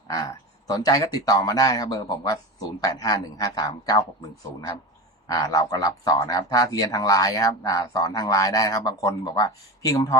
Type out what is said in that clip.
สนใจก็ติดต่อมาได้ครับ เบอร์ผมก็ 0851539610 นะครับ เราก็รับสอนนะครับ ถ้าเรียนทางไลน์ครับสอนทางไลน์ได้ครับ บางคนบอกว่าพี่กำธ